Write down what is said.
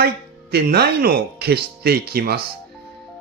入ってないのを消していきます。